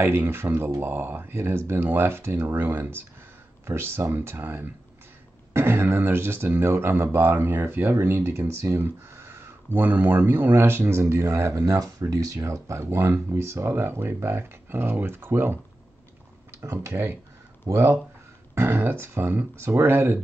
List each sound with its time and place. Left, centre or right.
0.0 s speech: right
12.0 s speech: right
16.6 s speech: right
18.5 s speech: right